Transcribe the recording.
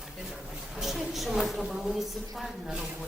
А що якщо ми зробимо муніципальна робота?